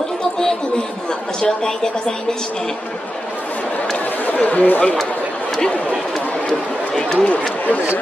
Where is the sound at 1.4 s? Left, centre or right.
Centre.